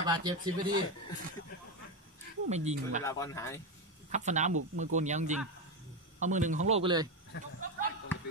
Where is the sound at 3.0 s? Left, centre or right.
Centre.